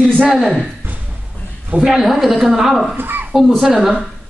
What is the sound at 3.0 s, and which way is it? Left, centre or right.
Speech, right.